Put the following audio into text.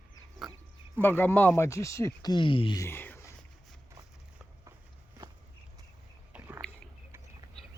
बघा मामाची शेती.